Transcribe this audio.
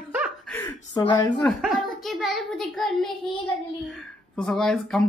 So guys और उसके पहले मुझे घर में ही लग ली। तो so guys come.